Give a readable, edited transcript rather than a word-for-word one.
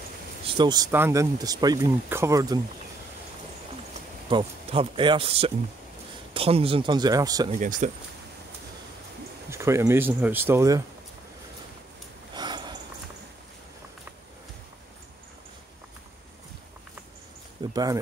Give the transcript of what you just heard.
Still standing despite being covered in, well, to have earth sitting, tons and tons of earth sitting against it. It's quite amazing how it's still there. The Bannet